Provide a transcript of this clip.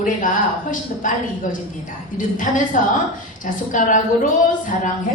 노래가 훨씬 더 빨리 익어집니다. 리듬 타면서 자, 숟가락으로 사랑해.